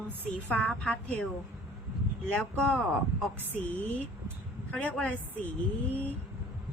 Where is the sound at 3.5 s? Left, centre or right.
Left.